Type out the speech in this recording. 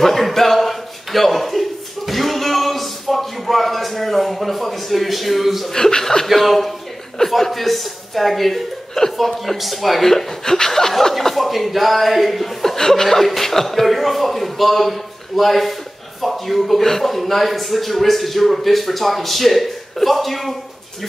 Fucking belt. Yo, you lose, fuck you, Brock Lesnar, and I'm gonna fucking steal your shoes. Yo, fuck this faggot. Fuck you, Swaggot. I hope you fucking die, you fucking maggot. Yo, you're a fucking bug. Life. Fuck you. Go get a fucking knife and slit your wrist because you're a bitch for talking shit. Fuck you. You.